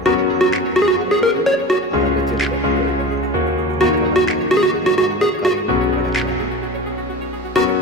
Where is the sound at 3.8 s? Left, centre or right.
Centre.